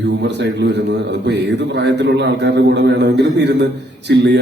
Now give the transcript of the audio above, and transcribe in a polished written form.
Humour സൈഡിൽ വരുന്നത്. അതിപ്പോ ഏത് പ്രായത്തിലുള്ള ആൾക്കാരുടെ കൂടെ വേണമെങ്കിലും ഇരുന്ന് ചില്ല്.